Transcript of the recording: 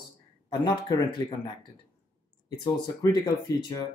but not currently connected. It's also a critical feature.